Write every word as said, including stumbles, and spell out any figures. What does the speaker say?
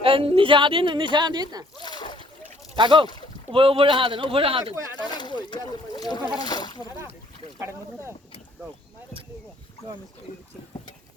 নিচে হাত দিন, নিচে হাত দিন কাকু, উপরে উপরে হাত দেন, উপরে হাত দেন।